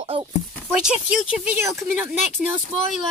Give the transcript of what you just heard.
Which a future video coming up next, no spoiler.